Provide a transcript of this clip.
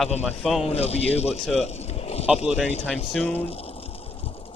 On my phone. I'll be able to upload anytime soon.